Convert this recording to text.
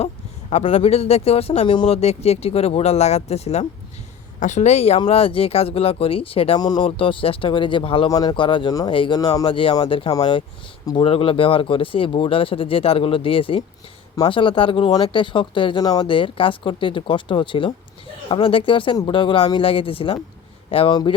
আপনারা ভিডিওতে দেখতে পাচ্ছেন আমি মূলত একটি একটি করে বোর্ডার লাগাতেছিলাম। আসলেই আমরা যে কাজগুলো করি সেটা মূলত চেষ্টা করি যে ভালো মানের করার জন্য। এই জন্য আমরা যে আমাদের খামারে বোর্ডারগুলো ব্যবহার করেছি, এই বোর্ডারের সাথে যে তারগুলো দিয়েছি মাশাআল্লাহ তারগুলো অনেকটাই শক্ত, এর জন্য আমাদের কাজ করতে একটু কষ্ট হচ্ছিল। আপনারা দেখতে পাচ্ছেন বোর্ডারগুলো আমি লাগিয়েছিলাম এবং।